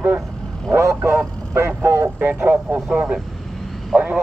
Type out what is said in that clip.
Welcome, faithful and trustful servant. Are you